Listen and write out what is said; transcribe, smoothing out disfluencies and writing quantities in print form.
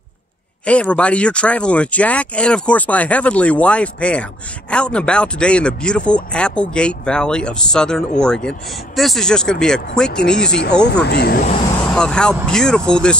Hey everybody, you're traveling with Jack and of course my heavenly wife Pam, out and about today in the beautiful Applegate Valley of Southern Oregon. This is just going to be a quick and easy overview of how beautiful this